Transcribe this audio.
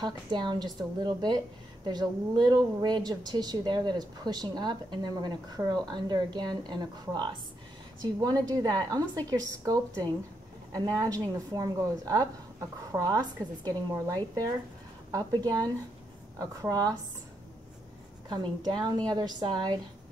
Tuck down just a little bit. There's a little ridge of tissue there that is pushing up, and then we're going to curl under again and across. So you want to do that almost like you're sculpting, imagining the form goes up, across, because it's getting more light there, up again, across, coming down the other side.